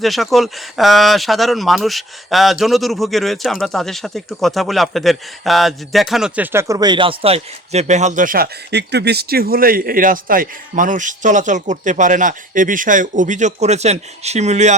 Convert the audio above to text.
যে সকল সাধারণ মানুষ জনদুর্ভোগে রয়েছে, আমরা তাদের সাথে একটু কথা বলে আপনাদের দেখানোর চেষ্টা করব এই রাস্তায় যে বেহাল দশা। একটু বৃষ্টি হলেই এই রাস্তায় মানুষ চলাচল করতে পারে না, এ বিষয়ে অভিযোগ করেছেন শিমুলিয়া।